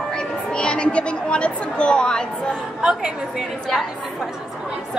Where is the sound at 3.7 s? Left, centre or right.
Centre.